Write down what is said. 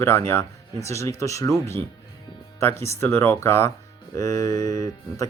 Grania, więc jeżeli ktoś lubi taki styl rocka, taki